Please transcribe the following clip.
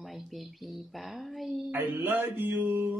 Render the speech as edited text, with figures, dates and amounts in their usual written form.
My baby, bye. I love you.